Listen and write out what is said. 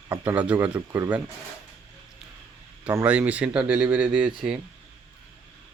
আপনারা যোগাযোগ করবেন। তো আমরা এই মেশিনটা ডেলিভারি দিয়েছি।